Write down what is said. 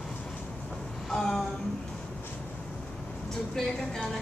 Tu preka cada.